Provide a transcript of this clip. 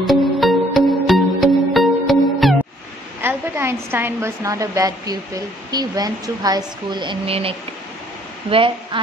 Albert Einstein was not a bad pupil. He went to high school in Munich, where